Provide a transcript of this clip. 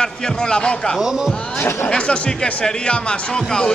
Cierro la boca. ¿Cómo? Eso sí que sería masoca.